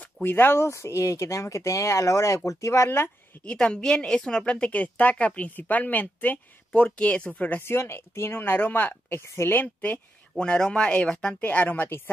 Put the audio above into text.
Cuidados que tenemos que tener a la hora de cultivarla. Y también es una planta que destaca principalmente porque su floración tiene un aroma excelente, un aroma bastante aromatizante.